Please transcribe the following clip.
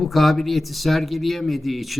Bu kabiliyeti sergileyemediği için.